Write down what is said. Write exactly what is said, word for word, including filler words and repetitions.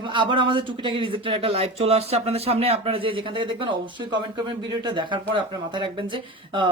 আবার আমাদের টুকিটাকি রিজেক্টের একটা লাইভ চলে আসছে আপনাদের সামনে। আপনারা যে যেখান থেকে দেখবেন অবশ্যই কমেন্ট করবেন। ভিডিওটা দেখার পরে আপনার মাথায় রাখবেন যে।